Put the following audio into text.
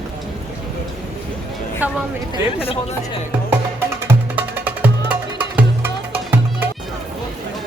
Tamam yeter. Benim telefondan çek.